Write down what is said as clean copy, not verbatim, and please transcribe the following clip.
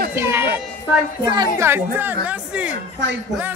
10 guys, 10. Let's see. 5 points.